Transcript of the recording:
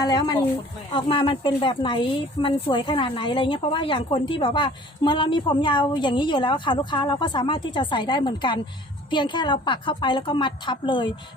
แล้วมันออกมามันเป็นแบบไหนมันสวยขนาดไหนอะไรเงี้ยเพราะว่าอย่างคนที่แบบว่าเมื่อเรามีผมยาวอย่างนี้อยู่แล้วค่ะ ลูกค้าเราก็สามารถที่จะใส่ได้เหมือนกัน เพียงแค่เราปักเข้าไปแล้วก็มัดทับเลย